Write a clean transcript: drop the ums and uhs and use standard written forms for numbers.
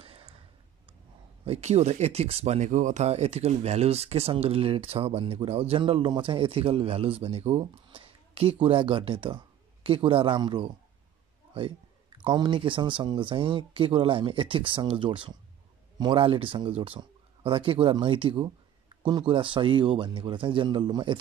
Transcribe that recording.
है। के हो त एथिक्स भनेको अथवा एथिकल भ्यालुज केसँग रिलेटेड छ भन्ने कुरा हो। जेनरल लमा चाहिँ एथिकल भ्यालुज भनेको के कुरा गर्ने त, के कुरा राम्रो हो है, कम्युनिकेसनसँग चाहिँ के कुरालाई हामी एथिक्ससँग जोड्छौँ, मोरालिटीसँग जोड्छौँ, अथवा के कुरा नैतिक हो, कुन कुरा सही हो भन्ने कुरा चाहिँ जेनरल लमा।